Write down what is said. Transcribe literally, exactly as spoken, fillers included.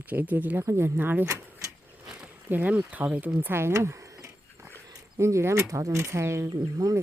Chị thì thì nó có giờ nào đi giờ lấy một thọ về tuần xài nữa nên chỉ lấy một thọ tuần xài mong.